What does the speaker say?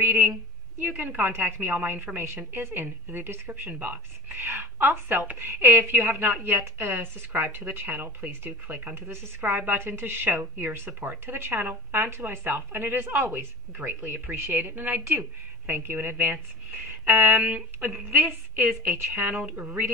Reading, you can contact me. All my information is in the description box. Also, if you have not yet subscribed to the channel, please do click onto the subscribe button to show your support to the channel and to myself, and it is always greatly appreciated, and I do thank you in advance. This is a channeled reading.